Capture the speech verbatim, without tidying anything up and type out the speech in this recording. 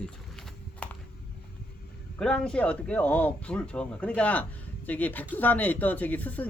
그 당시에 어떻게 해요? 어, 불 저은 거야. 그러니까 저기 백두산에 있던 저기 스승.